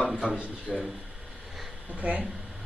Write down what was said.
Kann ich nicht wählen. Okay.